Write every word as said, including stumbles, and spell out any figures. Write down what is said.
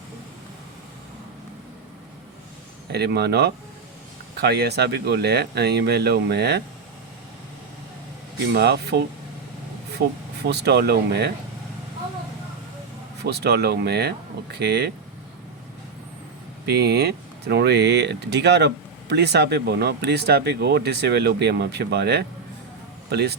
အဲဒီမှာနော် career service ကိုလည်း enable လုပ်မယ်ပြီးမှ full full full stop လုပ်မယ် full stop လုပ်မယ်။ Okay ပြီးရင်ကျွန်တော်တို့အဓိကတော့ play service ပေါ့နော်။ Play service ကို disable လုပ်ပေးရမှာဖြစ်ပါတယ်။ Play.